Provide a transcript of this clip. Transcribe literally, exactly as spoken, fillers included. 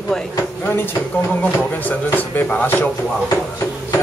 会。没有，你请公公公婆跟神尊慈悲把它修补好。